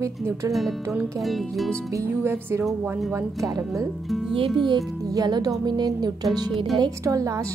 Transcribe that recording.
With neutral undertone can use BUF 011 Caramel. ये भी एक yellow dominant neutral shade है। नेक्स्ट और लास्ट।